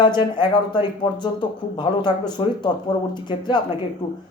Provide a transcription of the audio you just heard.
আছেন 11 তারিখ পর্যন্ত খুব ভালো থাকবে শরীর। তৎপরবর্তী ক্ষেত্রে আপনাকে একটু